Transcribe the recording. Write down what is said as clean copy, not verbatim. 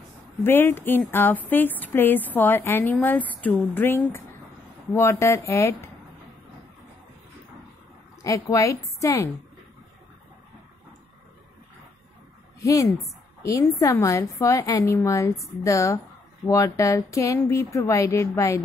Built in a fixed place for animals to drink water at aqueduct tank. Hence, in summer for animals the water can be provided by